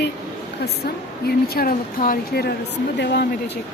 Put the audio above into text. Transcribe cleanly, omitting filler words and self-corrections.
Kasım 22 Aralık tarihleri arasında devam edecek.